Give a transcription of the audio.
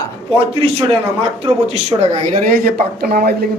3500 টাকা না, মাত্র 2500 টাকা। এটার এই যে পাকটা নামাই দিলে কিন্তু।